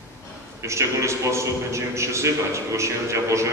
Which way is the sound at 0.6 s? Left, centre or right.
Right.